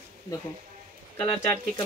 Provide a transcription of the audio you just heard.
देखो colour chart की।